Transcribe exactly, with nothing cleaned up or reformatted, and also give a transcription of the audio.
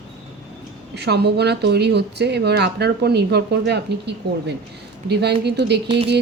সম্ভাবনা তৈরি হচ্ছে। এবার আপনার উপর নির্ভর করবে আপনি কি করবেন। ডিভাইন কিন্তু দেখিয়ে দিয়ে।